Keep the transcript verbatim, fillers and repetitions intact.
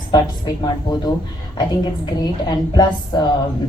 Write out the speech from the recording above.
Participate ಮಾಡ್ಬೋದು. I think it's great and plus.